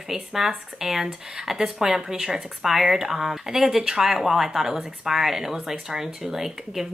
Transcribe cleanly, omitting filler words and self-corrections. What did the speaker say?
Face masks, and at this point I'm pretty sure it's expired. I think I did try it while I thought it was expired, and it was like starting to like give